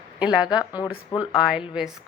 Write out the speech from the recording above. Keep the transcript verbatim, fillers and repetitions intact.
ఇలాగా మూడు spoon oil వేసుకు.